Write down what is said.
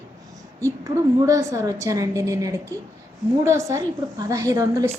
ఇప్పుడు మూడోసారి వచ్చానండి నేను ఇక్కడికి. మూడోసారి ఇప్పుడు 1500.